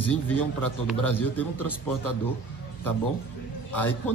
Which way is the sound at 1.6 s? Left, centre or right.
Left.